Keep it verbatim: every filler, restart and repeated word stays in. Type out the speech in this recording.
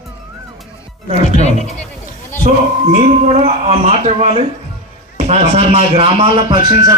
Correct కాదు. So మీరు కూడా ఆ మాట ఇవ్వాలి. సార్ సార్ మా గ్రామాల్లో పక్షి.